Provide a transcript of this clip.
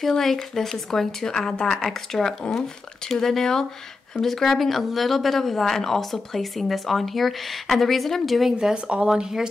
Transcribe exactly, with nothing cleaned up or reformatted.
Feel like this is going to add that extra oomph to the nail. I'm just grabbing a little bit of that and also placing this on here. And the reason I'm doing this all on here is